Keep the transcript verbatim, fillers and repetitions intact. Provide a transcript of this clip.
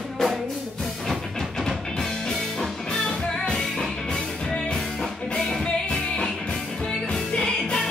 Away the pain. I'm hurting, it ain't maybe. Take a day.